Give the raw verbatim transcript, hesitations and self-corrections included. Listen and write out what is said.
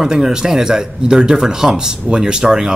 Thing to understand is that there are different humps when you're starting off.